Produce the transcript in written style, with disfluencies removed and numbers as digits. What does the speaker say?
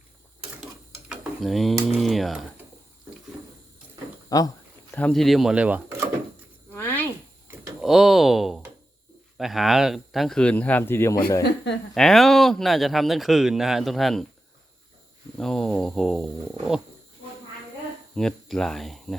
นี่ เอ้า ทำทีเดียวหมดเลยวะ ไม่ โอ้ ไปหาทั้งคืนทำทีเดียวหมดเลย แล้วน่าจะทำทั้งคืนนะฮะทุกท่าน โอ้โห เงือดไหลนะ